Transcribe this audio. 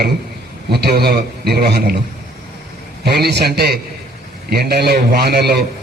ఉద్యోగ నిర్వహణలో పోలీస్ అంటే ఎండలో వానలో.